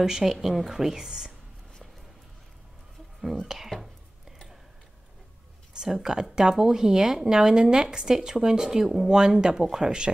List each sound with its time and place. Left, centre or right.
0.0 s speech: centre
3.3 s speech: centre
5.7 s speech: centre